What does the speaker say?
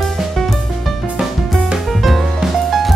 (no speech)